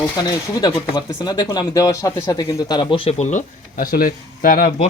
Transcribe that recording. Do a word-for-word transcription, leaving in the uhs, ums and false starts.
ওখানে সুবিধা করতে পারতেছে না। দেখুন, আমি দেওয়ার সাথে সাথে কিন্তু তারা বসে পড়লো। আসলে তারা।